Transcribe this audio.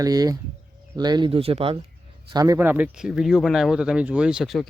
એ લઈ લીધો છે પાક. સામે પણ આપણે વિડીયો બનાવ્યો તો તમે જોઈ શકશો.